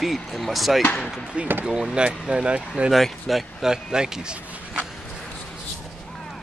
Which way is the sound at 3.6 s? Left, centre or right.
Centre.